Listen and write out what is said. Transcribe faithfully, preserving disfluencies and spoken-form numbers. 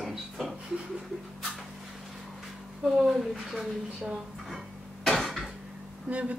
O, Lilcia, Lilcia. Nie.